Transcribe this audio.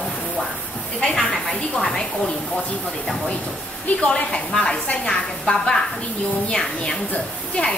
虎啊！你睇下係咪呢個係咪過年過節我哋就可以做？呢個咧係馬來西亞嘅爸爸嗰啲娘娘娘子，即係。